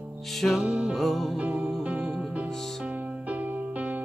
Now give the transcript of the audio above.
Shows.